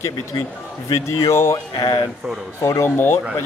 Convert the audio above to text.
Between video and photo mode, but